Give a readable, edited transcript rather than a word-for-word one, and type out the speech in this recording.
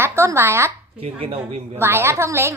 Ắt cốn vải ắt. Vải ắt hông leng.